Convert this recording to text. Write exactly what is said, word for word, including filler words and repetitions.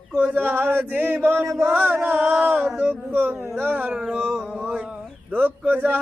দুঃখ যাহার জীবন ভরা, দুঃখ যাহার রই, দুঃখ।